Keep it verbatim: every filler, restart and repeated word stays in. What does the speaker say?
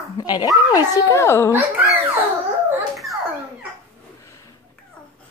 I don't know where'd she go.